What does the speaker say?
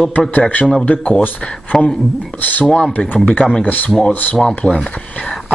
Protection of the coast from swamping, from becoming a small swampland.